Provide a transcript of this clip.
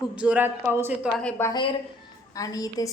खूप जोरात पाऊस येतो आहे बाहेर आणि इथे.